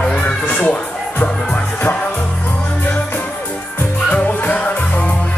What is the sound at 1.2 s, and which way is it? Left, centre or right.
Music, left.